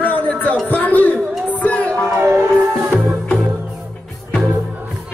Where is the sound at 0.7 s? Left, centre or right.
Left.